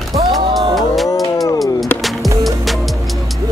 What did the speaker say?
Oh.